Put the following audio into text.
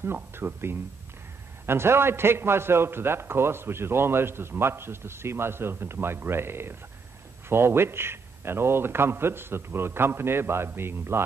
Not to have been. And so I take myself to that course which is almost as much as to see myself into my grave, for which, and all the comforts that will accompany by being blind.